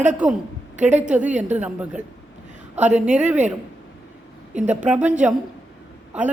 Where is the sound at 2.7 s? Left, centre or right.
Right.